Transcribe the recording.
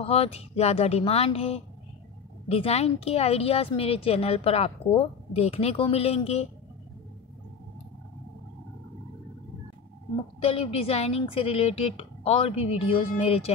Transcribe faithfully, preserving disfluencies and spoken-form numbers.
बहुत ही ज़्यादा डिमांड है। डिज़ाइन के आइडियाज़ मेरे चैनल पर आपको देखने को मिलेंगे। मुख्तलिफ़ डिज़ाइनिंग से रिलेटेड और भी वीडियोस मेरे चैनल।